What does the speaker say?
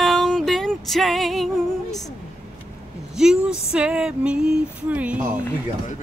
Bound in chains, you set me free. Oh, we got it.